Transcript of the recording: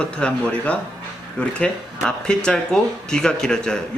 커트한 머리가 이렇게 앞이 짧고 뒤가 길어져요.